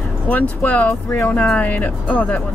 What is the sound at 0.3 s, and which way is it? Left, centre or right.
Speech, left.